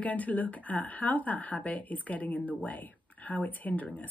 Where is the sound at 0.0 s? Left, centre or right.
Left.